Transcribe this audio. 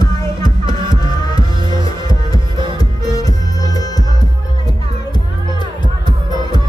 นะคะ ขอบคุณหลายๆนะ